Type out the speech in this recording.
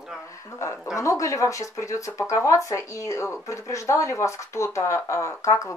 Да. Ну, да. Много ли вам сейчас придется паковаться и предупреждал ли вас кто-то, как вы